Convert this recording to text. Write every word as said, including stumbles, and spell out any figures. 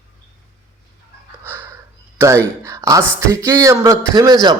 তাই আজ থেকেই আমরা থেমে যাব।